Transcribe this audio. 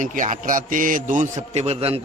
की 18 ते 2 सप्टेंबर.